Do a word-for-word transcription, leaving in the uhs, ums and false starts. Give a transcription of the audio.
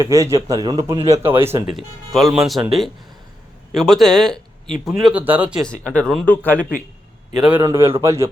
Age చెప్తున్నారు. ఈ రెండు పుంజుల యొక్క వయసు అండి ఇది ట్వెల్వ్ మంత్స్ అండి. ఇకపోతే ఈ పుంజుల యొక్క ధర వచ్చేసి, అంటే రెండు కలిపి ఇరవై రెండు వేల రూపాయలు.